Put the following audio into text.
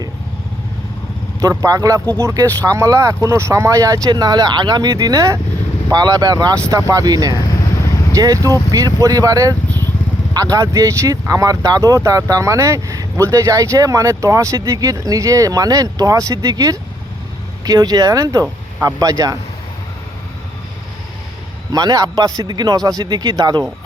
তোর পাগলা কুকুরকে সামলা, এখনও সময় আছে, নাহলে আগামী দিনে পালাবার রাস্তা পাবি না। যেহেতু পীর পরিবারের আঘাত দিয়েছি আমার দাদু, তার মানে বলতে চাইছে মানে তোহা সিদ্দিকির নিজে, মানে তোহা সিদ্দিকির কী হয়েছে জানেন তো? আব্বা যান, মানে আব্বাস সিদ্দিকি, নওশাদ সিদ্দিকি দাদু।